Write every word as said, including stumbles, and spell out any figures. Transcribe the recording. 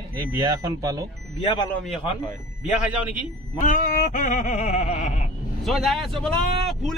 এই বিয়া এখন পালো। বিয়া পালো আমি এখন। হয়। বিয়া খাই যাওঁ নেকি? চ' যাই আছো বলক। ফুল।